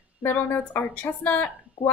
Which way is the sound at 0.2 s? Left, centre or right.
Left.